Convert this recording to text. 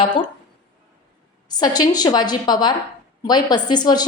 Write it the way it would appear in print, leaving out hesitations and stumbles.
कोल्हापूर. सचिन शिवाजी पवार, वय 35 वर्ष.